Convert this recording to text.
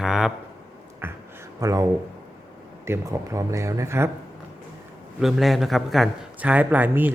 ครับ พอเรา เตรียมของพร้อมแล้วนะครับ เริ่มแรกนะครับก็การใช้ปลายมีด